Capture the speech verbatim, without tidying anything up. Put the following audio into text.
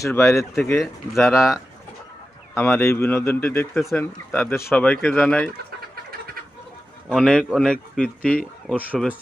দেশের বাইরের থেকে যারা আমার এই বিনোদনটি দেখতেছেন, তাদের সবাইকে জানাই অনেক অনেক প্রীতি ও শুভেচ্ছা।